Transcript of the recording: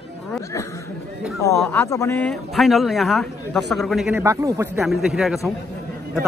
आज भने फाइनल यहाँ दर्शकहरूको निकै नै बाक्लो उपस्थिति हामीले देखिरहेका छौँ। यता।